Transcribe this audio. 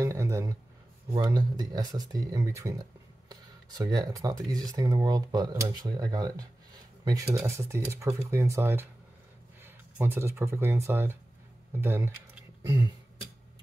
And then run the SSD in between it. So yeah, it's not the easiest thing in the world, but eventually I got it. Make sure the SSD is perfectly inside. Once it is perfectly inside, then